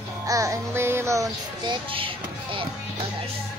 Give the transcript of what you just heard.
And Lilo and Stitch and others.